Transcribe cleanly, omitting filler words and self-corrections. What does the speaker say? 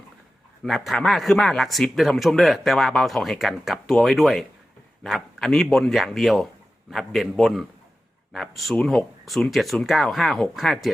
นะครับถามาคือมาหลักสิบได้อท่านผู้ชมเด้อแต่ว่าเบาทองให้กันกลับตัวไว้ด้วย นะครับ อันนี้บนอย่างเดียวนะครับเด่นบน นะครับ06 07 09 56 57